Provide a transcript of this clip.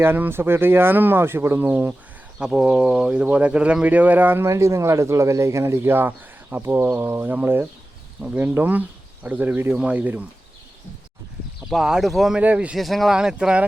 ചെയ്യാനും സപ്പോർട്ട് ചെയ്യാനും ആവശ്യപ്പെടുന്നു. അപ്പോൾ ഇതുപോലെ കിടിലം വീഡിയോ വരാൻ വേണ്ടി നിങ്ങളടുത്തുള്ള ബെല്ലൈക്കൻ അടിക്കുക. അപ്പോൾ നമ്മൾ വീണ്ടും അടുത്തൊരു വീഡിയോയുമായി വരും. അപ്പോൾ ആട് ഫാമിലെ വിശേഷങ്ങളാണ് ഇത്ര നേരം.